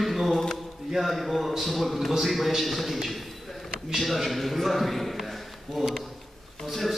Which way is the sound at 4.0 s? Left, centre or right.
Centre.